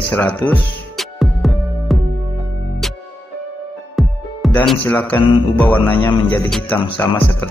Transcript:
100. Dan silakan ubah warnanya menjadi hitam sama seperti.